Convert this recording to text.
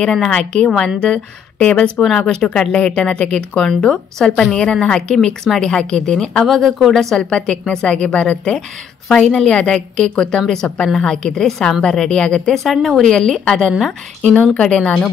ನೀರನ್ನು ಹಾಕಿ 1 table spoon ಆಗುವಷ್ಟು ಕಡಲೆ ಹಿಟ್ಟನ್ನು ತೆಗೆದುಕೊಂಡು ಸ್ವಲ್ಪ ನೀರನ್ನು ಹಾಕಿ ಮಿಕ್ಸ್ ಮಾಡಿ ಹಾಕಿದ್ದೀನಿ. ಅವಾಗ ಕೂಡ ಸ್ವಲ್ಪ ಥಿಕ್ನೆಸ್ ಆಗಿ ಬರುತ್ತೆ. ಫೈನಲಿ ಅದಕ್ಕೆ ಕೊತ್ತಂಬರಿ ಸೊಪ್ಪನ್ನು ಹಾಕಿದರೆ ಸಾಂಬಾರು ರೆಡಿ ಆಗುತ್ತೆ. ಸಣ್ಣ ಉರಿಯಲ್ಲಿ ಅದನ್ನು ಇನ್ನೊಂದು ಕಡೆ ನಾನು.